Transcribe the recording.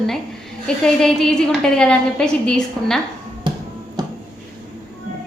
ఉన్నాయి. ఇక ఇదైతే ఈజీగా ఉంటుంది కదా అని చెప్పేసి ఇది తీసుకున్నా.